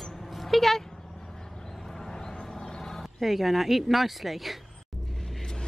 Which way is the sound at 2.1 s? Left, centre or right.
Centre.